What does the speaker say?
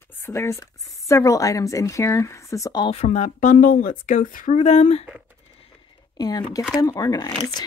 So there's several items in here. This is all from that bundle. Let's go through them and get them organized.